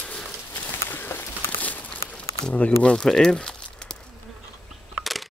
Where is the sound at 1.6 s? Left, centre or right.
Left.